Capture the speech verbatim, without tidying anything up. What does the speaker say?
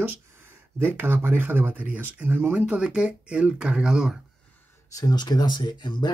De cada pareja de baterías. En el momento de que el cargador se nos quedase en verde,